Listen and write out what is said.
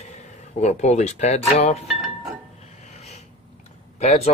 We're going to pull these pads off. Pads